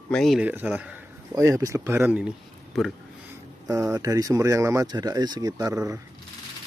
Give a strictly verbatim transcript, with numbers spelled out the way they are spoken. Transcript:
Mei nggak salah. Oh ya, habis lebaran ini bor. Uh, dari sumur yang lama jaraknya sekitar.